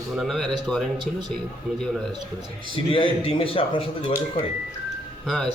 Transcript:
ওনার নামে arrest warrant ছিল, সেই অনুযায়ী ওনার অ্যারেস্ট করেছে। সিবিআই টিম এসে আপনার সাথে যোগাযোগ করে? হ্যাঁ।